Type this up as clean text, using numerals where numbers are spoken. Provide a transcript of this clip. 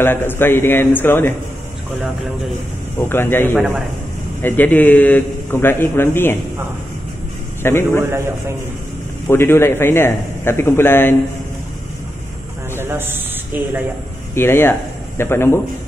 Kalah kat sekolah dengan sekolah mana? Sekolah Kelang Jaya. Oh, Kelang Jaya. Panah Barat. Dia ada kumpulan A, kumpulan B kan? Ha. Syamil dua layak final. Oh, dua-dua layak final. Tapi kumpulan Andalas A layak. A layak. Dapat nombor?